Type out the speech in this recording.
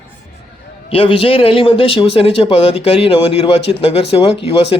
या विजयी रॅलीमध्ये शिवसेनेचे पदाधिकारी, नवनिर्वाचित नगरसेवक, युवासेना.